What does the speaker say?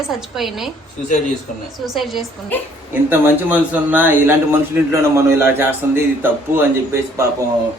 చచ్చిపోయినాయి. Suicide చేసుకున్నా. Suicide చేసుకుంది. ఇంత మంచి మనసు ఉన్నా ఇలాంటి మనుషుల ఇంట్లోనే మనం ఇలా చేస్తుంది, ఇది తప్పు అని చెప్పేసి పాపం.